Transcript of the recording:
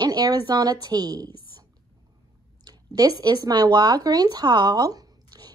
And Arizona Teas. This is my Walgreens haul.